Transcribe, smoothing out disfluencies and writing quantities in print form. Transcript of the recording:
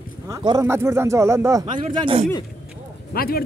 करण माथिबाट जान्छ होला नि त। माथिबाट जान्छ तिमी? माथिबाट।